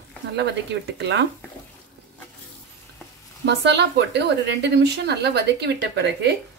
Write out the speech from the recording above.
நல்லா வதக்கி விட்டுக்கலாம். மசாலா போட்டு ஒரு 2 நிமிஷம் நல்லா வதக்கி விட்ட பிறகு